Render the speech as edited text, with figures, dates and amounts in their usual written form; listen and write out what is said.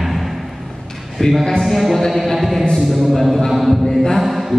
Terima kasih ya buat adik-adik yang sudah membantu Amang Pendeta.